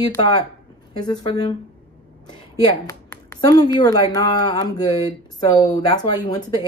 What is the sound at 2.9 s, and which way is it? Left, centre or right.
Speech, centre.